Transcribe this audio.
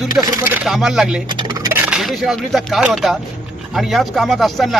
मजुरीच्या स्वरूपात कामाला लागले. ब्रिटिश राजवटीचा काळ होता आणि याच कामात असताना.